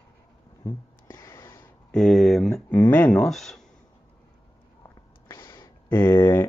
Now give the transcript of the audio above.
Menos